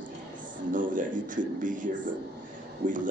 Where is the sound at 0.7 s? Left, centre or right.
Right.